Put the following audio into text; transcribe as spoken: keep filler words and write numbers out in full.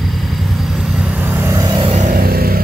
(no speech)